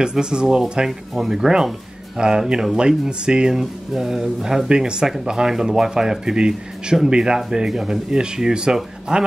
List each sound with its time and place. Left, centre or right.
0.0 s speech: right
4.6 s speech: right